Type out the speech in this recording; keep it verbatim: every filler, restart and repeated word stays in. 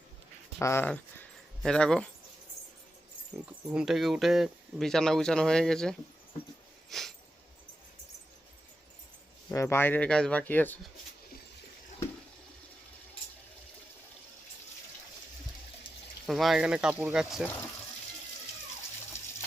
আর এ দেখো, ঘুম থেকে উঠে বিছানা বিছানা হয়ে গেছে, বাইরের কাজ বাকি আছে। মা এখানে কাপড় কাচ্ছে।